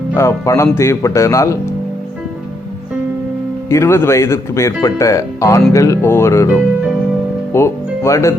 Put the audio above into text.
பணம் தேவைப்பட்டதனால் 20 வயதுக்கு மேற்பட்ட ஆண்கள் ஒவ்வொருவரும் வருட.